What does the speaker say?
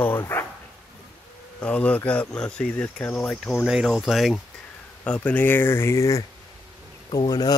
On. I look up and I see this kind of like tornado thing up in the air here, going up.